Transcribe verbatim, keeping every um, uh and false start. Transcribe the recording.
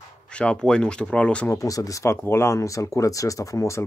Și apoi, nu știu, probabil o să mă pun să desfac volanul, să-l curăț și ăsta frumos, să-l.